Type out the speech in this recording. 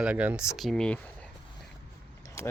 Eleganckimi.